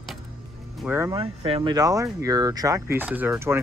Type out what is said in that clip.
Where am I? Family Dollar. Your track pieces are 20.